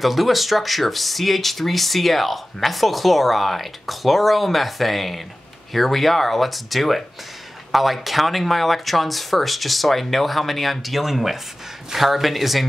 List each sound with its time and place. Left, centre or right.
0.0 s speech: centre